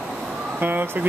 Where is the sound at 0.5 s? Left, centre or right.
Right.